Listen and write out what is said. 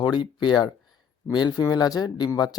Lahori pair, male female আছে, ডিম বাচ্চা।